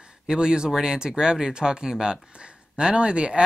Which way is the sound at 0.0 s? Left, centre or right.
Centre.